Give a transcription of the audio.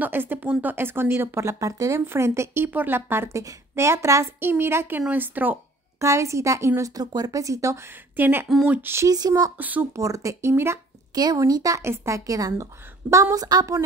Este punto escondido por la parte de enfrente y por la parte de atrás. Y mira que nuestro cabecita y nuestro cuerpecito tiene muchísimo soporte. Y mira qué bonita está quedando. Vamos a poner